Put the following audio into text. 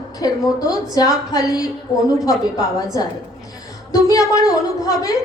দুঃখের মতো যা খালি অনুভবে পাওয়া যায়। তুমি আমার অনুভবে।